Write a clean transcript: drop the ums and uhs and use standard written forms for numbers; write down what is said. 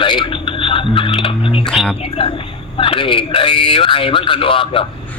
ไหน อืมครับ เลขไอ้มันเพิ่นออกแล้ว